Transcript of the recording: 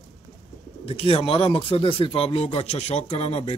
देखिए, हमारा मकसद है सिर्फ आप लोगों का अच्छा शौक कराना।